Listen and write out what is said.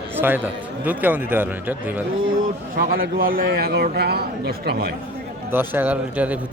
6 দাঁত। দুধ কেমন দিতে পারবেন এটা দুইবারে? দুধ সকালে দোয়ালে 11টা 10টা হয়। 10-11 লিটারের।